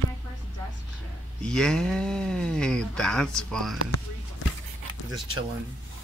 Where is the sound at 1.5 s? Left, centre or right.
Centre.